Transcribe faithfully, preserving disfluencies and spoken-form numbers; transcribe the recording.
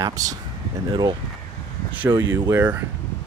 Maps, and it'll show you where.